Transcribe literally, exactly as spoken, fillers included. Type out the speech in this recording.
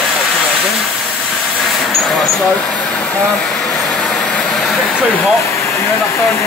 Right, so um, it's a bit too hot, and you end up burning.